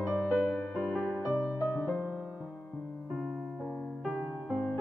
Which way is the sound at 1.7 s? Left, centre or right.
Left.